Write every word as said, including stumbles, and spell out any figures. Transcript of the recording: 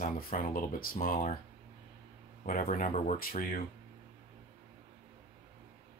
On the front a little bit smaller. Whatever number works for you.